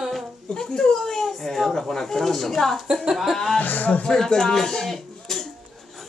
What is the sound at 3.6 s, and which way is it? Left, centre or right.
Speech, left.